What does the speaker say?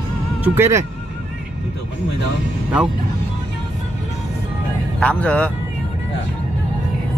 Chung kết đây. Tôi tưởng vẫn 10 giờ. Đâu? 8 giờ.